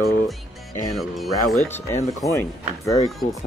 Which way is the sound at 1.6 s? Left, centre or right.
Centre.